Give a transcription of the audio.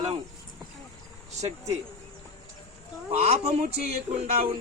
బలం, శక్తి. పాపము చేయకుండా.